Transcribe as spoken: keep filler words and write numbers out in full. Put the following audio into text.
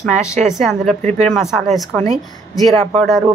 Smash చేసి అందులో పిరిపిరి మసాలా వేసుకొని జీరా పౌడరు.